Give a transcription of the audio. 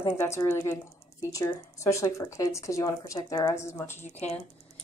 I think that's a really good feature, especially for kids, because you want to protect their eyes as much as you can.